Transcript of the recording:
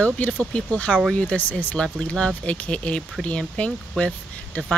Hello, beautiful people. How are you? This is Lovely Love, aka Pretty in Pink, with Divine.